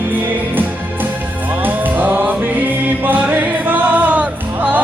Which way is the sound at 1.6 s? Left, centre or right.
Right.